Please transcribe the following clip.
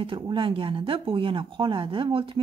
Ulanganida bu yana qoladi. Voltmetr.